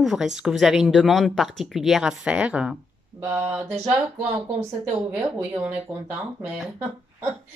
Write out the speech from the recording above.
Est-ce que vous avez une demande particulière à faire? Bah, déjà, quand c'était ouvert, oui, on est content, mais.